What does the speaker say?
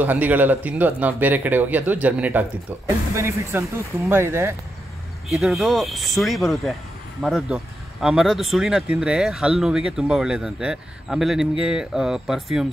ಹಂದಿಗಳೆಲ್ಲ ತಿಂದು ಅದನ್ನ ಬೇರೆ ಕಡೆ ಹೋಗಿ ಅದು ಜರ್ಮಿನೇಟ್ ಆಗ್ತಿತ್ತು. ಹೆಲ್ತ್ ಬೆನಿಫಿಟ್ಸ್ ಅಂತೂ ತುಂಬ ಇದೆ. ಇದ್ರದ್ದು ಸುಳಿ ಬರುತ್ತೆ ಮರದ್ದು, ಆ ಮರದ ಸುಳಿನ ತಿಂದರೆ ಹಲ್ಲು ನೋವಿಗೆ ತುಂಬ ಒಳ್ಳೆಯದಂತೆ. ಆಮೇಲೆ ನಿಮಗೆ ಪರ್ಫ್ಯೂಮ್ಸ್.